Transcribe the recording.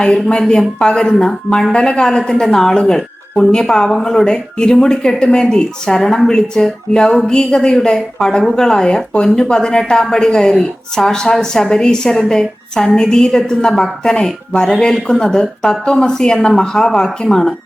നൈർമല്യം പകരുന്ന മണ്ഡലകാലത്തിന്റെ നാളുകൾ. പുണ്യപാവങ്ങളുടെ ഇരുമുടിക്കെട്ടുമേന്തി ശരണം വിളിച്ച് ലൗകികതയുടെ പടവുകളായ പൊന്നു 18-ാം പടി കയറി സാക്ഷാൽ ശബരീശ്വരന്റെ സന്നിധിയിലെത്തുന്ന ഭക്തനെ വരവേൽക്കുന്നത് തത്വമസി എന്ന മഹാവാക്യമാണ്.